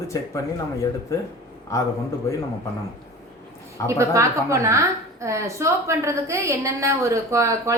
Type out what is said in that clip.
Check பண்ணி நம்ம எடுத்து அதை கொண்டு போய் நம்ம பண்ணணும். இப்போ பார்க்க போனால் ஷோ பண்ணுறதுக்கு என்னென்ன ஒரு.